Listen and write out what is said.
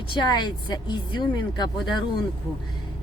Включається ізюмінка подарунку.